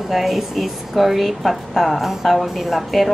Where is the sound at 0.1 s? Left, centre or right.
Centre.